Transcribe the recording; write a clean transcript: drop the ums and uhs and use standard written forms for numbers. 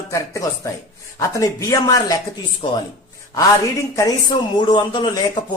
కరెక్ట్‌గా వస్తాయి. అతని BMR లెక్క తీసుకోవాలి. ఆ రీడింగ్ కనీసం 300 లేకపోతే.